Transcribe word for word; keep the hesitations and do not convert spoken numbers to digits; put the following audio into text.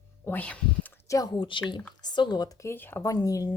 Ой, тягучий, солодкий, ванільний.